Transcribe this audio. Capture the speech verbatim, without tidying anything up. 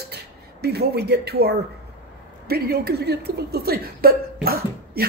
Before we get to our video, because we get so much to say, but uh, yeah.